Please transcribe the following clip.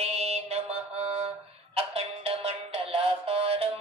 ನಮಃ. ಅಖಂಡಮಂಡಲಾಕಾರಂ.